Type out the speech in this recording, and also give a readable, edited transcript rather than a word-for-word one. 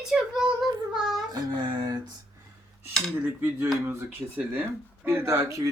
Çubuğumuz var. Evet. Şimdilik videomuzu keselim. Bir dahaki